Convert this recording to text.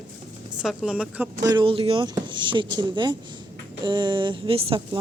Saklama kapları oluyor şu şekilde ve saklama.